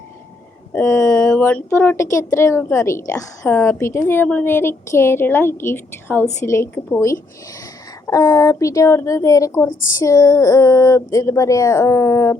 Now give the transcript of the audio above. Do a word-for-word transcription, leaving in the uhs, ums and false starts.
One പൊറോട്ടയ്ക്ക് എത്രയാണെന്നൊന്നും അറിയില്ല. പിന്നെ നമ്മൾ നേരെ കേരള ഗിഫ്റ്റ് ഹൗസിലേക്ക് പോയി. പിന്നെ അവിടുന്ന് നേരെ കുറച്ച് എന്താ പറയുക.